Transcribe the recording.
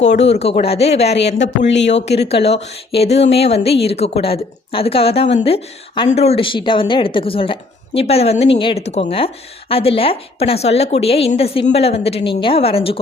கோடும் இருக்கக்கூடாது, வேறு எந்த புள்ளியோ கிறுக்கலோ எதுவுமே வந்து இருக்கக்கூடாது. அதுக்காக தான் வந்து அன்ரோல்டு ஷீட்டாக வந்து எடுத்துக்க சொல்கிறேன். இப்போ அதை வந்து நீங்கள் எடுத்துக்கோங்க. அதில் இப்போ நான் சொல்லக்கூடிய இந்த சிம்பிளை வந்துட்டு நீங்கள் வரைஞ்சிக்கோங்க.